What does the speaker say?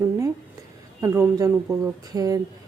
জন্যে রমজান উপলক্ষে।